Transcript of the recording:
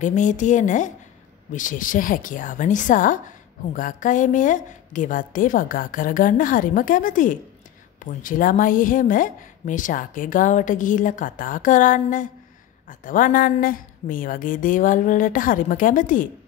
මේ තියෙන විශේෂ හැකියාව නිසා හුඟක් අය මෙය ගෙවත්තේ වගා කරගන්න හරිම කැමතියි. පුංචි ළමයි එහෙම මේ ශාකය ගාවට ගිහිල්ලා කතා කරන්න, අත වනන්න මේ වගේ දේවල් වලට හරිම කැමතියි.